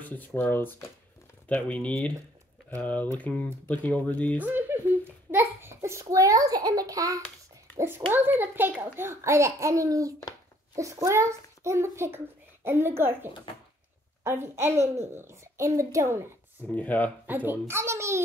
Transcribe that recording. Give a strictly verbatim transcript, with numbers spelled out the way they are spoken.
Squirrels that we need. Uh, looking looking over these. The, the squirrels and the cats, the squirrels and the pickles are the enemies. The squirrels and the pickles and the gherkins are the enemies. And the donuts Yeah, are the enemies.